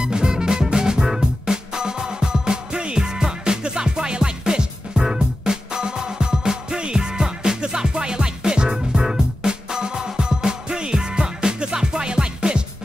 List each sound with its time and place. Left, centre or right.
0.0 s music: centre